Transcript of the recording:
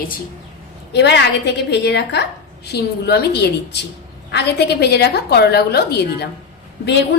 এবার আগে থেকে ভেজে রাখা শিমগুলো আমি দিয়ে দিচ্ছি। আগে থেকে ভেজে রাখা করলাগুলোও দিয়ে দিলাম। বেগুন।